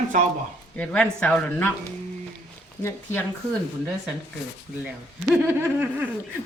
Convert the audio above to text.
เสาร์บ่ เกิดวันเสาร์แล้วเนาะ เนี่ยเที่ยงคืนพุ่นเด้อสันเกิดพุ่นแล้ว